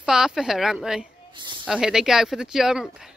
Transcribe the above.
Far for her, aren't they? Oh, here they go for the jump.